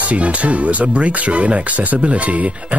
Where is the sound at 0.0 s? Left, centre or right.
Right.